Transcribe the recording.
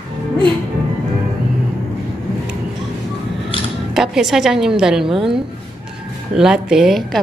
카페 사장님 닮은 라떼.